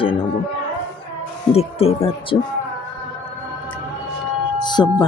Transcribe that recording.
নেবো। দেখতেই পাচ্ছ সব।